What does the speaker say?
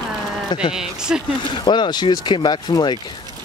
Thanks. Well, no, she just came back from like